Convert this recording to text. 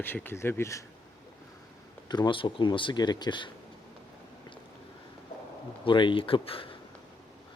Şekilde bir duruma sokulması gerekir. Burayı yıkıp.